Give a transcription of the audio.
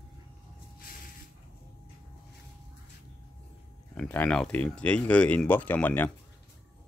Anh trai nào thiện chí cứ inbox cho mình nha.